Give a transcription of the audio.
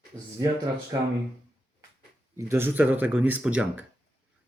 Z wiatraczkami i dorzucę do tego niespodziankę.